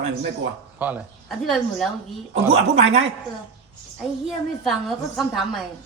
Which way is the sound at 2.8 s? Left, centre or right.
Right.